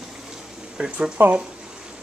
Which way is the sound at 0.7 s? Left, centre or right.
Right.